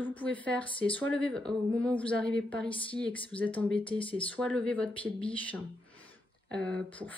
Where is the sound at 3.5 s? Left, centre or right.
Centre.